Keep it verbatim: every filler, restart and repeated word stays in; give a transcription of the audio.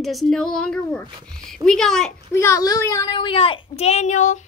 Does no longer work. We got we got Liliana, we got Daniel.